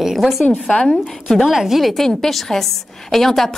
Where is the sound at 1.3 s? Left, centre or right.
Centre.